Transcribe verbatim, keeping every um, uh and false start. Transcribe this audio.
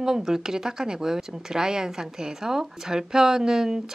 한번 물기를 닦아내고요. 좀 드라이한 상태에서 절편은.